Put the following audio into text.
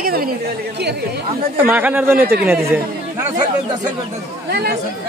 মাখানোর জন্য তো কিনে দিছে।